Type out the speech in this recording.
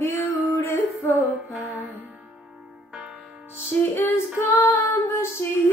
Beautiful part. She is gone, but she